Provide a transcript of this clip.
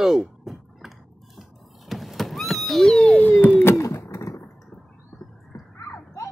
Go. Whee!